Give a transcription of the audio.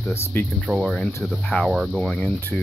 The speed controller into the power going into